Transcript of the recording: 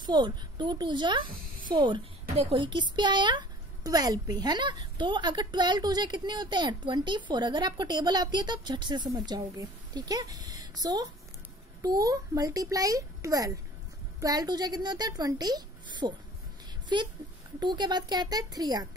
4, 2 2 जा 4। देखो ये किस पे आया, 12 पे, है ना। तो अगर 12 2 जा कितने होते हैं, 24। अगर आपको टेबल आती है तो आप झट से समझ जाओगे, ठीक है। सो 2 मल्टीप्लाई 12, 12 2 जा कितने होते हैं, 24। फिर 2 के बाद क्या आता है, 3 आता है।